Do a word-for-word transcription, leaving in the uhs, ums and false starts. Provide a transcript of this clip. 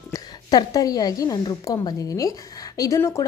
ತರ್ತರಿಯಾಗಿ ನಾನು ರುಬ್ಕೊಂಬಂದಿದ್ದೀನಿ. ಇದನ್ನು ಕೂಡ.